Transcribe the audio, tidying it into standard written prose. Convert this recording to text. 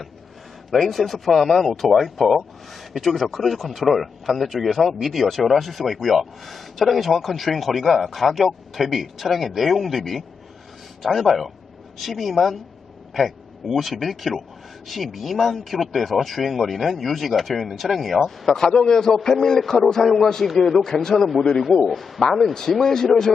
레인 센서 포함한 오토 와이퍼, 이쪽에서 크루즈 컨트롤, 반대쪽에서 미디어 제어를 하실 수가 있고요. 차량의 정확한 주행 거리가 가격 대비, 차량의 내용 대비 짧아요. 12만 151km, 12만 킬로대에서 주행거리는 유지가 되어 있는 차량이에요. 자, 가정에서 패밀리카로 사용하시기에도 괜찮은 모델이고 많은 짐을 실으셔야